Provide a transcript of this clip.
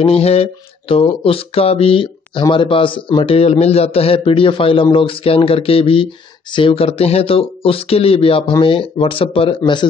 लेनी है तो उसका भी हमारे पास मटेरियल मिल जाता है। PDF file हम लोग स्कैन करके भी सेव करते हैं, तो उसके लिए भी आप हमें व्हाट्सएप पर मैसेज।